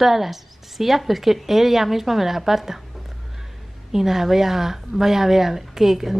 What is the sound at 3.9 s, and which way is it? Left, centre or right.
A woman's voice, centre.